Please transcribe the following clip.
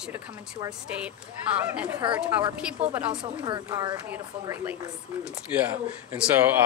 To come into our state and hurt our people, but also hurt our beautiful Great Lakes. Yeah, and so.